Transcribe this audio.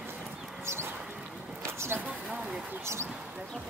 La porte, non, il y a que la porte.